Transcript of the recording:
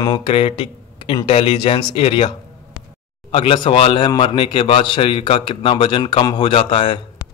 Democratic intelligence area. अगला सवाल है, मरने के बाद शरीर का कितना वजन कम हो जाता है?